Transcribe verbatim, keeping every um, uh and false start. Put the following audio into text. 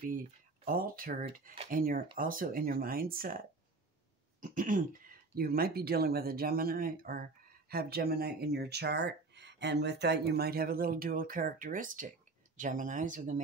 Be altered, and you're also in your mindset. You might be dealing with a Gemini or have Gemini in your chart, and with that you might have a little dual characteristic. Geminis are the